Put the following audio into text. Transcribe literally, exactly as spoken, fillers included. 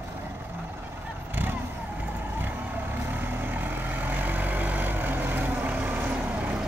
(no speech)